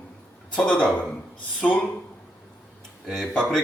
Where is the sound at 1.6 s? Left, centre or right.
Centre.